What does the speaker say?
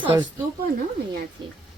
સસ્તું પણ હો અહીંયાથી.